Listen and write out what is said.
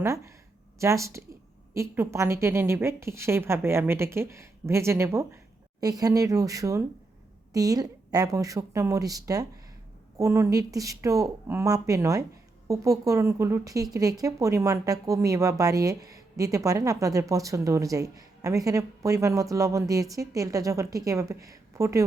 না, জাস্ট একটু পানি টেনে নেবে, ঠিক সেইভাবে আমি এটাকে ভেজে নেব। এখানে রসুন, তিল এবং শুকনো মরিচটা কোনো নির্দিষ্ট মাপে নয়, উপকরণগুলো ঠিক রেখে পরিমাণটা কমিয়ে বা বাড়িয়ে দিতে পারেন আপনাদের পছন্দ অনুযায়ী। আমি এখানে পরিমাণ মতো লবণ দিয়েছি। তেলটা যখন ঠিক এভাবে ফুটে